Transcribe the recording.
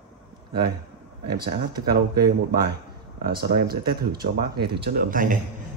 Đây, em sẽ hát karaoke một bài, sau đó em sẽ test thử cho bác nghe thử chất lượng âm thanh này.